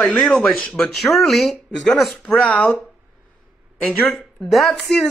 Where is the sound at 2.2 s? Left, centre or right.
Centre.